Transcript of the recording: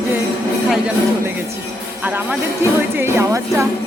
যে কোথায় যেন চলে গেছি। আর আমাদের কি হয়েছে, এই আওয়াজটা।